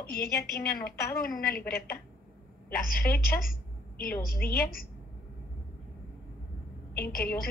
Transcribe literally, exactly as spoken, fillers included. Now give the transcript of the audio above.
Y ella tiene anotado en una libreta las fechas y los días en que Dios.